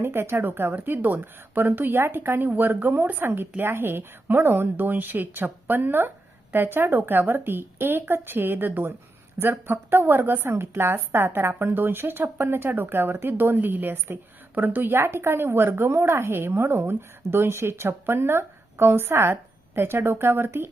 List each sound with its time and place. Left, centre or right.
0.0 s a woman's voice: right